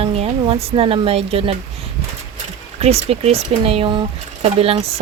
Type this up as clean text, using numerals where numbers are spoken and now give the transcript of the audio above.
Yan. Once na medyo nag crispy crispy na yung kabilang.